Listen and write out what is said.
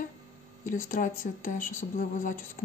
Ілюстрацію теж, особливо зачіску.